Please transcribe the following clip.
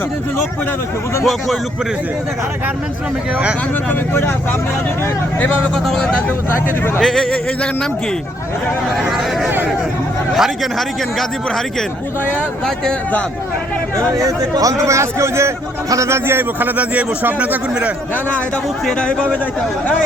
লোক পড়ে রয়েছে, বুঝলেন? কই লোক পড়ে রয়েছে? গার্মেন্টস শ্রমিক পড়ে আছে, আপনারা যদি এভাবে কথা বলেন তাহলে যাইতে দিবে না। এই জায়গার নাম কি? Hurricane, hurricane, Gazipur hurricane. বুঝাইয়া যাইতে যান। অন্ত ভাই, আজকে ওই যে খালেদা জিয়া আইবো, খালেদা জিয়া আইবো, সব নেতা কর্মীরা। না না, এটা বুঝছি, এটা এভাবে যাইতে হবে।